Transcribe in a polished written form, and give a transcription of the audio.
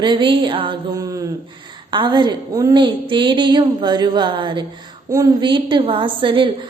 உறவே ஆகும். அவர் உன்னை தேடியும் வருவார். உன் வீட்டு வாசலில்.